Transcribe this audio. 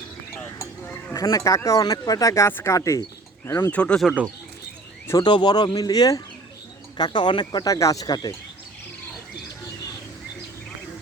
এখানে কাকা অনেক কটা গাছ কাটে, এরকম ছোট ছোট ছোট বড় মিলিয়ে কাকা অনেক কটা গাছ কাটে।